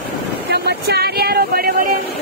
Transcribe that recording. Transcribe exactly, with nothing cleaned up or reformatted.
क्या मच्छी आ रही है यार, वो बड़े बड़े।